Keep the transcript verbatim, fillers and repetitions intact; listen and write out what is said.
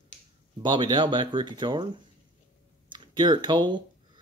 Bobby Dalbec rookie card. Gerrit Cole.